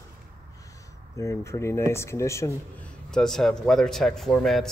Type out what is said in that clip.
They're in pretty nice condition. It does have WeatherTech floor mats.